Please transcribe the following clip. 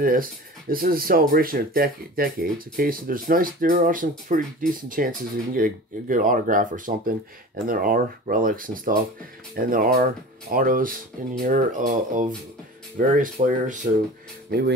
This is a celebration of decades. Okay, so there's nice, there are some pretty decent chances you can get a good autograph or something, and there are relics and stuff, and there are autos in here of various players. So maybe we